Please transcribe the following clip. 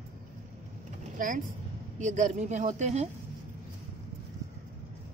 Friends, ये गर्मी में होते हैं।